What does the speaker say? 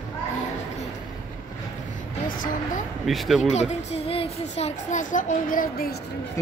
Ve sonda İşte burada. Kadın çizerek şarkısını açtılar, onu biraz değiştirmiş.